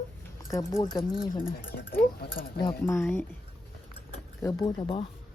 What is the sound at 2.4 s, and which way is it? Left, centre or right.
Speech, centre.